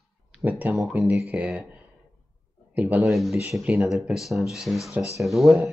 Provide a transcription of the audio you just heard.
Mettiamo quindi che il valore di disciplina del personaggio a sinistra sia 2.